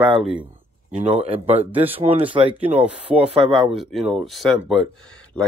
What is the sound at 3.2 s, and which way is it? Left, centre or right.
Speech, centre.